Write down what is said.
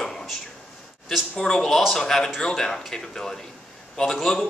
Moisture. This portal will also have a drill-down capability, while the global